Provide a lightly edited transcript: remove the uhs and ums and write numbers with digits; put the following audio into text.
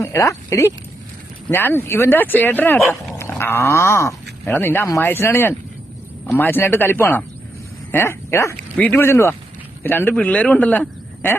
എടാ എടി, ഞാൻ ഇവന്റെ ചേട്ടനാട്ടാ. ആ എടാ, നിന്റെ അമ്മായച്ചനാണ് ഞാൻ. അമ്മായച്ചനായിട്ട് കലിപ്പാണോ? എടാ വീട്ടിൽ വിളിച്ചിട്ട് വാ. രണ്ട് പിള്ളേരും ഉണ്ടല്ലോ.